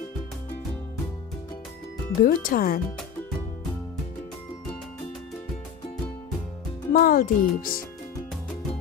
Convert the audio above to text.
Bhutan, Maldives.